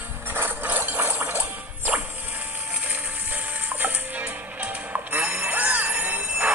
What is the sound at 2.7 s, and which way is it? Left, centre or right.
Music, centre.